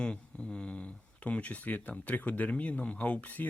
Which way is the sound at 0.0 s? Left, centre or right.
Centre.